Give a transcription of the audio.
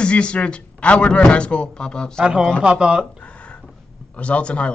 Is Eastridge at Wordware High School. Pop out. At home, pop out. Results and highlights.